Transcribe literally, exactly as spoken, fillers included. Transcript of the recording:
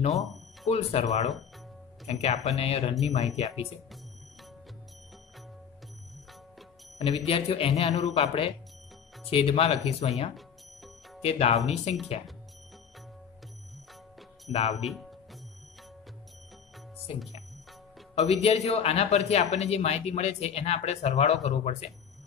નો કુલ સરવાળો, કારણ કે આપણને અહીંયા રનની માહિતી આપી છે. અને વિદ્યાર્થીઓ, એને અનુરૂપ આપણે છેદમાં લખીશું અહીંયા કે દાવની સંખ્યા, દાવની સંખ્યા. હવે વિદ્યાર્થીઓ, આના પરથી આપણને જે માહિતી મળે છે એના આપણે સરવાળો કરવો પડશે.